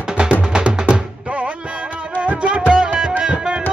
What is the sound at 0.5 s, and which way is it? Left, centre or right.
Music, right.